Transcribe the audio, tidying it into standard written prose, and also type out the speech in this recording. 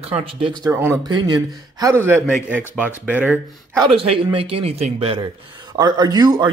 Contradicts their own opinion. How does that make Xbox better? How does hating make anything better? Are you